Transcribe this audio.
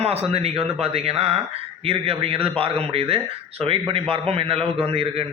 வந்து இன்றைக்கி வந்து பார்த்தீங்கன்னா இருக்குது அப்படிங்கிறது பார்க்க முடியுது. ஸோ வெயிட் பண்ணி பார்ப்போம் என்ன அளவுக்கு வந்து இருக்குன்னு.